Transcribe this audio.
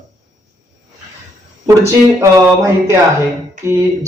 पुढची माहिती आहे की.